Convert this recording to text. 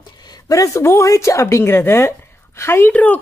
versus OH அப்படிங்கிறது hydro